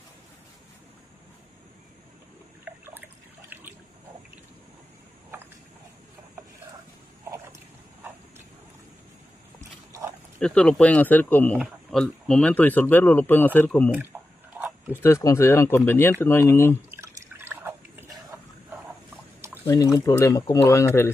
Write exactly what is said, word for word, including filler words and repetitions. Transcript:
Esto lo pueden hacer como, al momento de disolverlo, lo pueden hacer como ustedes consideran conveniente, no hay ningún, no hay ningún problema cómo lo van a realizar.